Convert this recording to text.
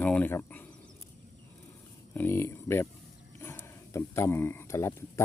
เฮานี่ครับ อันนี้แบบ ต่ำๆ ตลับต